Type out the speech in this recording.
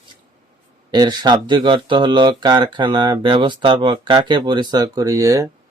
এর শাব্দিক অর্থ হল কারখানা ব্যবস্থাপক কাকে পরিচয় করিয়ে।